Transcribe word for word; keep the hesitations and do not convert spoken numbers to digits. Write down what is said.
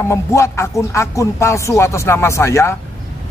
Membuat akun-akun palsu atas nama saya.